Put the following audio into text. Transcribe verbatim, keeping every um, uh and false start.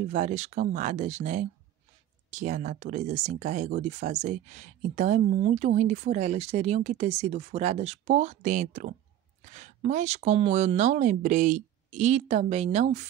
Várias camadas, né? Que a natureza se encarregou de fazer. Então, é muito ruim de furar. Elas teriam que ter sido furadas por dentro. Mas como eu não lembrei e também não